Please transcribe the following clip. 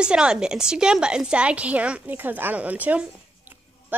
It on Instagram, but instead I can't because I don't want to.